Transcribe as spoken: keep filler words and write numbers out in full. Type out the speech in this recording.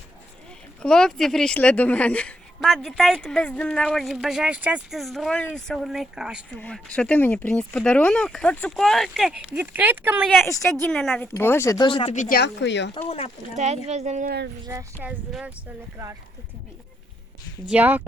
Хлопці прийшли до мене. Баб, вітаю тебе з днем народження, бажаю щастя, здоров'я і всього найкращого. Що ти мені приніс подарунок? То цукорки, відкритка моя і ще Дінина відкритка. То Боже, дуже вона тобі подарує. дякую. То вона подарує. Вітаю тебе з днем народження, бажаю щастя, здоров'я, всього найкращого тобі. Дякую.